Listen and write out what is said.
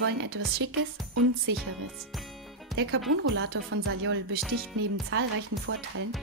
Wollen etwas Schickes und Sicheres. Der Carbon-Rollator von Saliol besticht neben zahlreichen Vorteilen